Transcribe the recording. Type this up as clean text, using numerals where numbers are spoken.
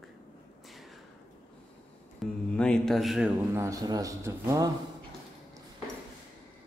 На этаже у нас раз, два.